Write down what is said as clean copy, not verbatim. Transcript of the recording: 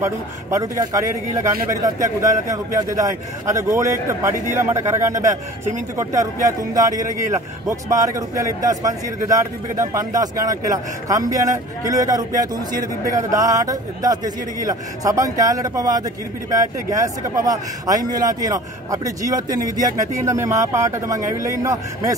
බඩු ටිකක් කඩේට ගිහිල්ලා ගන්න බැරි තත්ත්වයක් උදා වෙලා තියෙනවා රුපියල් 2000න්. අද ගෝලයෙක්ට පඩි දීලා මට කරගන්න බෑ. සිමෙන්ති කොට්ටය රුපියල් 3000ට ඉර ගිහිල්ලා, බොක්ස් බාර් එක රුපියල් 1500 2000ට තිබ්බ එක දැන් 5000 ගාණක් වෙලා. කම්බි යන කිලෝ එක රුපියල් 300 තිබ්බ එක අද 18 1200ට ගිහිල්ලා. සබන් කෑල්ලට පවා අද කිරිපිටි පෑට්ටේ ගෑස් එක පවා අහිමි වෙලා තියෙනවා. අපිට ජීවත් වෙන්න විදියක් නැති හින්දා මේ මහා පාටට මං ඇවිල්ලා ඉන්නවා. මේ.